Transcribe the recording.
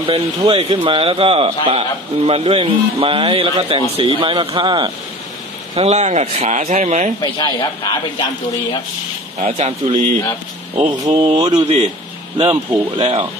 เป็นถ้วยขึ้นมาแล้วก็ปะมันด้วยไม้แล้วก็แต่งสีไม้มะค่า ข้างล่างอ่ะขาใช่ไหม ไม่ใช่ครับ ขาเป็นจามจุรีครับ ขาจามจุรี ครับ โอ้โหดูสิเริ่มผุแล้ว